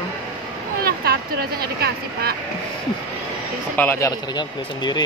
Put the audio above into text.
Alah, charger aja nggak dikasih, Pak. Kepala chargernya beli sendiri.